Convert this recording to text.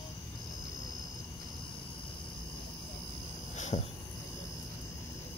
(no speech)